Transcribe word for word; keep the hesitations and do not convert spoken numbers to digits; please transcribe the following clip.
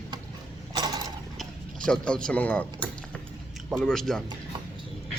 Shout out sa mga followers dyan.